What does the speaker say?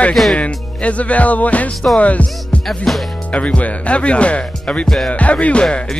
Record is available in stores. Everywhere. Everywhere. No Everywhere. doubt. Everywhere. Everywhere. If